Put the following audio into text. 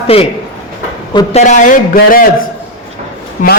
असते? उत्तर आहे गरज.